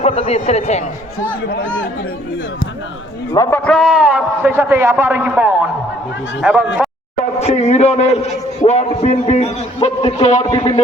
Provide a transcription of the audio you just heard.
দিয়ে ছেড়েছেন। লম্বা ক্রস, সেই সাথে আবার ইমন এবং ইউনিয়নের ওয়ার্ড বিএনপি, প্রত্যেকটা ওয়ার্ড বিএনপি।